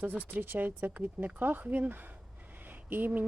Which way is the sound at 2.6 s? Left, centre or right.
Right.